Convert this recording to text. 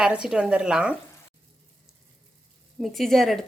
அரைச்சிட்டு வந்துடலாம். Mixie jar எடுத்து.